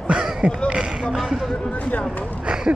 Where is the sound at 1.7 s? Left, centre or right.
Left.